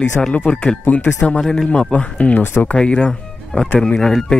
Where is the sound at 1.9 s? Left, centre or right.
Left.